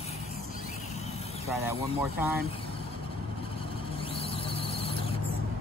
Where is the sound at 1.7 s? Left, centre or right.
Centre.